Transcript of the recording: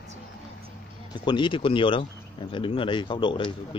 Quân ít thì quân nhiều đâu. Em sẽ đứng ở đây góc độ đây cho quý.